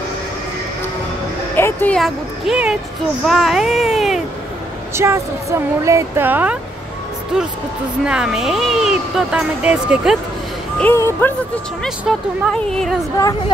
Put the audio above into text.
Ето ягодки, ето това е част от самолета с турското знаме и то там е детския кът. И бързо тичаме, защото май разбрахме.